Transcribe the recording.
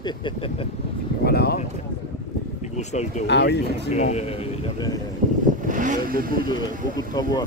Voilà. Dégrossage de route. Ah oui, donc, il y avait beaucoup de travaux à